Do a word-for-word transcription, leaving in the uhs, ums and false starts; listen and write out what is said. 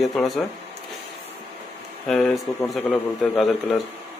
ये थोड़ा सा है, इसको कौन सा कलर बोलते हैं, गाजर कलर।